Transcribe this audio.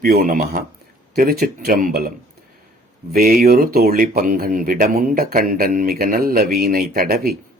நமஹ. திருச்சிற்றம்பலம். வேயொரு தோழி பங்கன் விடமுண்ட கண்டன் மிக நல்ல வீணை தடவி.